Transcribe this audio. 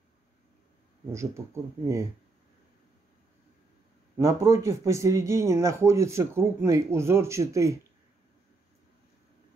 Уже покрупнее. Напротив, посередине находится крупный узорчатый.